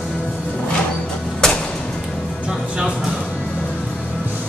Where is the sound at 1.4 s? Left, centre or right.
Centre.